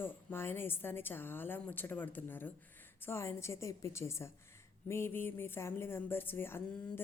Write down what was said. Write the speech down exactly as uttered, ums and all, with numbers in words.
మా ఆయన ఇస్తానని చాలా ముచ్చట పడుతున్నారు. సో ఆయన చేత ఇప్పించేసా. మీవి, మీ ఫ్యామిలీ మెంబర్స్వి అందరి.